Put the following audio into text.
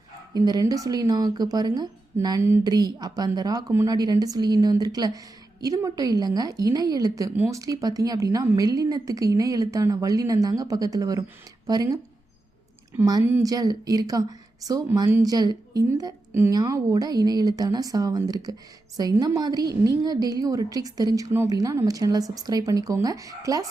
இந்த ரெண்டு சுழி நாக்கு பாருங்கள், நன்றி. அப்போ அந்த ராக்கு முன்னாடி ரெண்டு சுழி இன்னும் வந்திருக்குல்ல. இது மட்டும் இல்லைங்க, இணை எழுத்து மோஸ்ட்லி பார்த்தீங்க அப்படின்னா மெல்லினத்துக்கு இணை எழுத்தான வல்லினம் தாங்க பக்கத்தில் வரும். பாருங்கள், மஞ்சள் இருக்கா? ஸோ மஞ்சள், இந்த ஞாவோட இணை எழுத்தான சா வந்திருக்கு. ஸோ இந்த மாதிரி நீங்கள் டெய்லியும் ஒரு ட்ரிக்ஸ் தெரிஞ்சுக்கணும் அப்படின்னா நம்ம சேனலை சப்ஸ்கிரைப் பண்ணிக்கோங்க. கிளாஸ்.